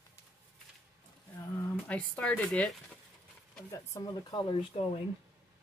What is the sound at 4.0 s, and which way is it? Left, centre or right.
Speech, left.